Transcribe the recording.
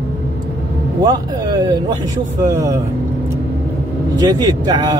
ونروح نشوف الجديد تاع.